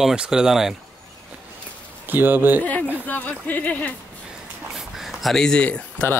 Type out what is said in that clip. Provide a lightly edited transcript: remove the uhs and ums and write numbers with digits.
Comments করে জানায়েন কিভাবে। আর এই যে তারা।